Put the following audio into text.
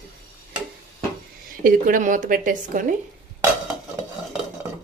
ఇది కూడా మూత పెట్టేసుకొని.